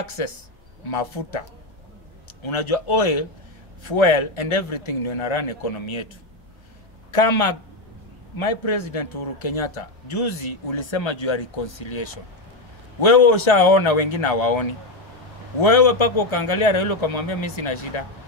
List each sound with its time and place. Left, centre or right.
0.8 s speech: left
2.4 s speech: left
7.1 s speech: left